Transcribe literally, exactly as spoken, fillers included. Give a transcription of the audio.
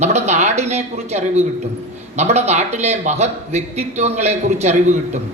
നമ്മുടെ നാടിനെക്കുറിച്ച് അറിവ് കിട്ടും. നമ്മുടെ നാട്ടിലെ മഹത് വ്യക്തിത്വങ്ങളെക്കുറിച്ച് അറിവ് കിട്ടും.